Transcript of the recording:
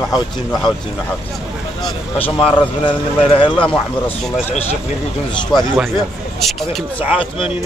Ḥawtin, ḥawtin, ḥawtin. Bac marra bnadem, لا إله إلا الله محمد رسول الله, yetɛic di lbidun zzect wa di yufi. 89